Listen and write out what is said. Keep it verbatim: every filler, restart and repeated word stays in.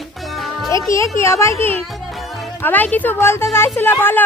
এ কি এ কি অবাই কি অবাই কিছু বলতে চাইছিল, বলো।